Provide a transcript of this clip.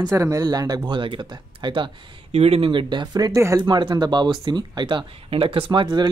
Answer ಮೇಲೆ land ಆಗಬಹುದಾಗಿರುತ್ತೆ, ಆಯಿತಾ? ಈ ವಿಡಿಯೋ ನಿಮಗೆ ಡೆಫಿನೆಟ್ಲಿ ಹೆಲ್ಪ್ ಮಾಡುತ್ತೆ ಅಂತ ಭಾವಿಸ್ತೀನಿ, ಆಯಿತಾ? ಆ್ಯಂಡ್ ಅಕಸ್ಮಾತ್ ಇದರಲ್ಲಿ